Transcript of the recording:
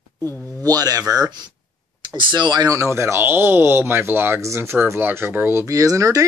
Whatever. So I don't know that all my vlogs and for Vlogtober will be as entertaining.